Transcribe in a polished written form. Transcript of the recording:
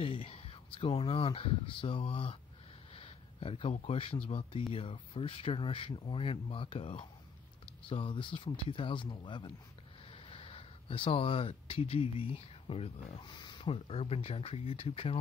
Hey, what's going on? So, I had a couple questions about the first generation Orient Mako. So this is from 2011. I saw TGV, or the Urban Gentry YouTube channel.